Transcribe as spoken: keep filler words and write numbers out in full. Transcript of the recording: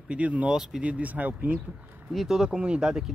Pedido nosso, pedido de Israel Pinto e de toda a comunidade aqui.